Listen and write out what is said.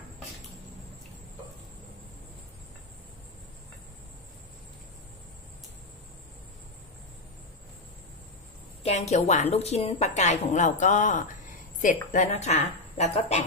แกงเขียวหวานลูกชิ้นปลากายของเราก็เสร็จแล้วนะคะแล้วก็แต่ง